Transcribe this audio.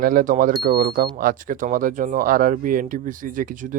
চ্যানেলে তোমাদেরকে welcome. আজকে তোমাদের জন্য আরআরবি এনটিপিসি যে কিছুদিন